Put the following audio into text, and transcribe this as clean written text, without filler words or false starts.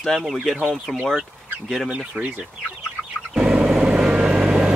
Them when we get home from work and get them in the freezer.